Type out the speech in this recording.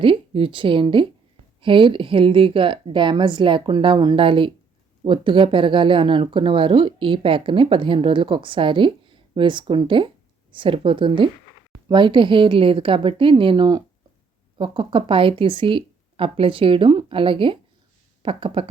Use చేయండి. Hair హెల్దీగా damage లేకుండా ఉండాలి, ఒత్తుగా పెరగాలి అని అనుకున్నవారు ఈ ప్యాక్ని 15 రోజులకు ఒకసారి వేసుకుంటే సరిపోతుంది. వైట్ హెయిర్ లేదు కాబట్టి నేను ఒక్కొక్క పాయ తీసి అప్లై చేయడం, అలాగే పక్క పక్క.